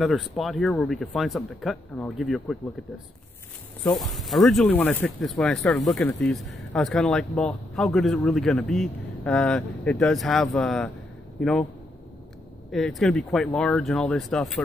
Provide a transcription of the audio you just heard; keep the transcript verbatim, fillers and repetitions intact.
Another spot here where we could find something to cut, and I'll give you a quick look at this. So originally when I picked this, when I started looking at these, I was kind of like, well, how good is it really gonna be? Uh, it does have, uh, you know, it's gonna be quite large and all this stuff, but